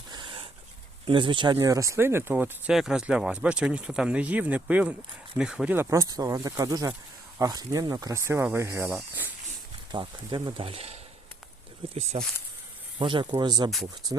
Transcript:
Незвичайні рослини, то от це якраз для вас. Бачите, ніхто там не їв, не пив, не хворіла, просто вона така дуже охрененно красива вейгела. Так, йдемо далі. Дивитися, може, я когось забув. Це